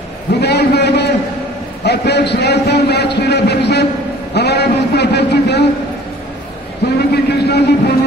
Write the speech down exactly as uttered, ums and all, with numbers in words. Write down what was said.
विधायक महोदय, अध्यक्ष राजस्थान राज्य क्रीड़ा परिषद हमारे बीच में उपस्थित हैं। श्रीमती कृष्णा जी।